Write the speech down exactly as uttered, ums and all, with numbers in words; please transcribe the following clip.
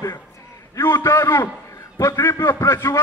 І удару потрібно працювати.